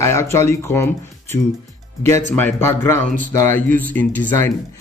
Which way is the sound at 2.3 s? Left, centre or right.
Centre.